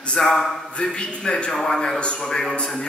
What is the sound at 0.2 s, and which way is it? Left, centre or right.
Speech, centre.